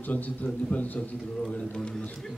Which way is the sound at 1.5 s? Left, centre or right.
Centre.